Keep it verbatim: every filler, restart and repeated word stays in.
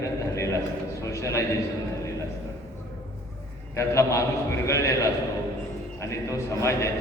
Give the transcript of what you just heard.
झालेलं असतं, सोशलायझेशन झालेलं असतं. त्यातला माणूस विरघळलेला असतो आणि तो समाजाच्या.